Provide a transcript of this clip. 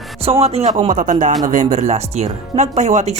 So kung ating nga pong matatandaan, November last year, nagpahiwatig.